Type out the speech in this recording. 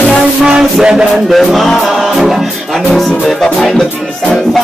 I'm mightier than them all. And whosoever find the king shall.